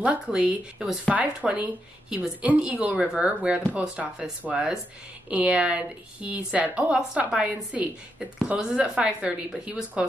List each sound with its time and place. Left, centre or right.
0.0 s a woman's voice: centre